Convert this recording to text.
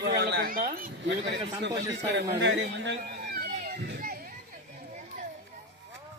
వెళ్లకుండా ఈ విధంగా సంతోషిస్తా ఉన్నారు.